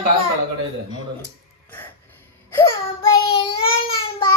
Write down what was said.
ಕಾಲ್ ಕೆಳಗಡೆ ಇದೆ ನೋಡಲು. ಇಲ್ಲ.